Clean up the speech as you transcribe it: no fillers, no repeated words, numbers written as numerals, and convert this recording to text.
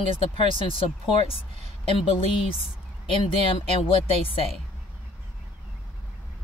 As the person supports and believes in them and what they say.